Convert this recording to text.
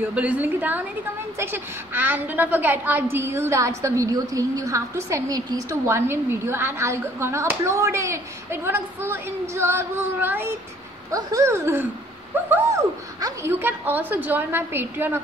Please link it down in the comment section, and do not forget our deal, that's the video thing. You have to send me at least a 1 minute video and I'm gonna upload it. It was so enjoyable, right? Woohoo! Woohoo! And you can also join my Patreon.